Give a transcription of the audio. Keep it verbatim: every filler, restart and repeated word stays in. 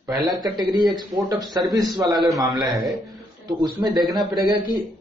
पहला category export of service वाला अगर मामला है तो उसमें देखना पड़ेगा कि।